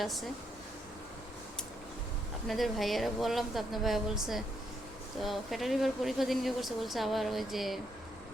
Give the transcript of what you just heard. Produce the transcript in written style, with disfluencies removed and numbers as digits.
আছে। আপনাদের ভাইয়ারা বললাম তো আপনার ভাইয়া বলছে তো ফ্যাটি লিভার পরীক্ষা দিনকে করছে, বলছে আবার ওই যে।